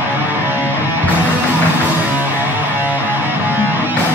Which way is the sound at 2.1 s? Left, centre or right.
Right.